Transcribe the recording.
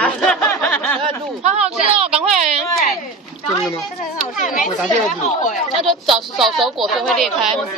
好好吃哦，赶快来。真的吗？那就早熟果实会裂开。